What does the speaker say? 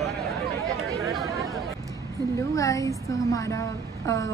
Hello guys, तो हमारा।